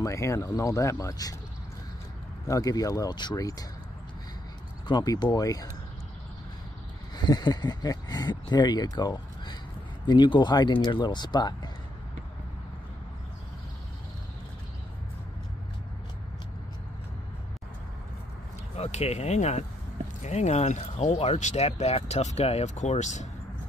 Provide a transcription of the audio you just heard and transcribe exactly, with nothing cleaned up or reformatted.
My hand, I'll know that much. I'll give you a little treat. Grumpy boy. There you go. Then you go hide in your little spot. Okay, hang on. Hang on. Oh, arch that back, tough guy, of course.